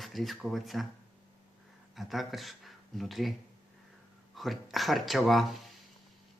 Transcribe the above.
Розтріскуватися, а також внутрі харчова.